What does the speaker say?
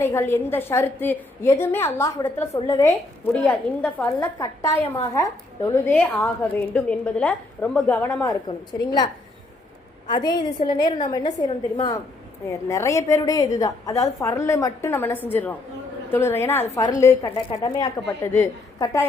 எந்த ஷருத்து எதுவுமே அல்லாஹ்விடத்துல சொல்லவே முடியாது. இந்த ஃபர்ல கட்டாயமாக தொழுதே ஆக வேண்டும் என்பதுல ரொம்ப கவனமா இருக்கணும். சரிங்களா? அதே இது சில நேரம் நம்ம என்ன செய்யறோம் தெரியுமா? நிறைய பேருடைய இதுதான், அதாவது ஃபர்லு மட்டும் நம்ம என்ன செஞ்சிடறோம், தொழுகிறோம். ஏன்னா அது ஃபர்லு கடமையாக்கப்பட்டது, கட்டாய.